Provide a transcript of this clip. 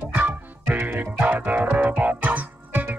Peter the Robot.